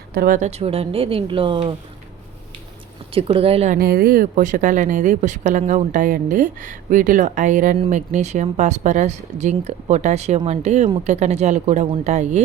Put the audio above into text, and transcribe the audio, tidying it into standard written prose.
తర్వాత చూడండి, దీంట్లో చిక్కుడుకాయలు అనేది పోషకాలు అనేది పుష్కలంగా ఉంటాయండి. వీటిలో iron, magnesium, phosphorus, zinc, potassium వంటి ముఖ్య ఖనిజాలు కూడా ఉంటాయి.